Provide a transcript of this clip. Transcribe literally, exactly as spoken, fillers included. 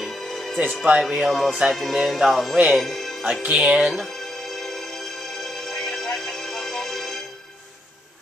Despite we almost had the million dollar win again.